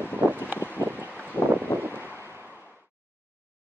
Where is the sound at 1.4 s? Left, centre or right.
Left.